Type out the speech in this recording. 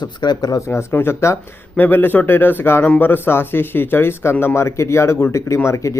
Subscribe करायला सांगा करू शकता. मी बेल्लेश्वर ट्रेडर्स, गाळा नंबर 646, कांदा market yard, Gultekdi market.